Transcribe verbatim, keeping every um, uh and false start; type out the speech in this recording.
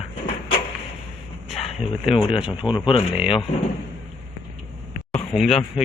자, 이거 때문에 우리가 좀 돈을 벌었네요. 공장.